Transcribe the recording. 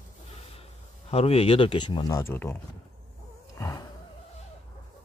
하루에 8개씩만 놔줘도.